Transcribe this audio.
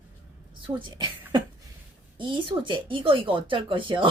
소재. 이 소재 이거 어쩔 것이요.